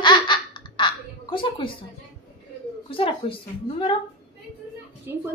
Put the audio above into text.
Ah. Cos'è questo? Cos'era questo? Numero? 5.